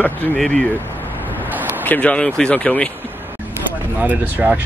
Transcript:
Such an idiot. Kim Jong-un, please don't kill me. I'm not a distraction.